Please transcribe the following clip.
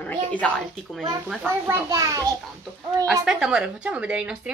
Non è che esalti come fatto, però mi piace tanto. Aspetta amore, facciamo vedere i nostri.